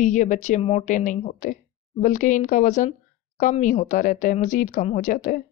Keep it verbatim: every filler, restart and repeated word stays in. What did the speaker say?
ये बच्चे मोटे नहीं होते, बल्कि इनका वज़न कम ही होता रहता है, मज़ीद कम हो जाता है।